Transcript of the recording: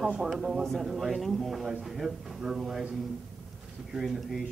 How horrible was it in the beginning? Mobilize the hip, verbalizing, securing the patient.